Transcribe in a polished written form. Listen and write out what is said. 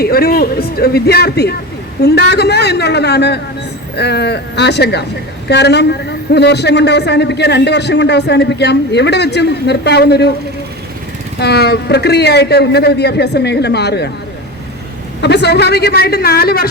ഒരു വിദ്യാർത്ഥി ഉണ്ടാകുമോ എന്നുള്ളതാണ് ആശങ്ക. കാരണം 3 വർഷം കൊണ്ട് അവസാനിപ്പിക്കാം, 2 വർഷം കൊണ്ട് അവസാനിപ്പിക്കാം, എവിടെ വെച്ചും നിർത്താവുന്നൊരു പ്രക്രിയയായിട്ട് ഉന്നത വിദ്യാഭ്യാസ മേഖല മാറുകയാണ്. അപ്പൊ സ്വാഭാവികമായിട്ടും 4 വർഷം.